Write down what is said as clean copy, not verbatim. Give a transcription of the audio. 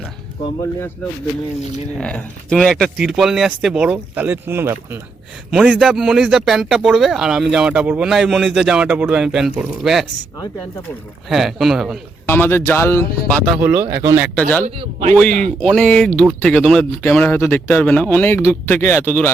কম্বল নিয়ে আসলেও মেনে হ্যাঁ, তুমি একটা তিরপল নিয়ে আসতে বড়, তাহলে কোনো ব্যাপার না। মনীষদা প্যান্টটা পরবে আর আমি জামাটা পরবো না, এই মনীষদা জামাটা পরবে, আমি প্যান্ট পরবো, ব্যাস। আমি প্যান্টটা পরবো। হ্যাঁ, কোনো ব্যাপার না। আমাদের জাল পাতা হলো, এখন একটা জাল ওই অনেক দূর থেকে, তোমরা ক্যামেরা হয়তো দেখতে পারবে না, অনেক দূর থেকে এত দূর।